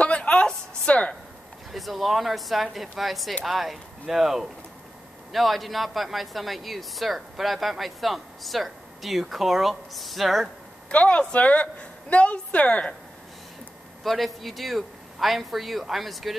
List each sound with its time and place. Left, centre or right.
0.0 s a sound: centre
1.7 s speech: centre
10.9 s a woman's voice: centre
14.0 s speech: centre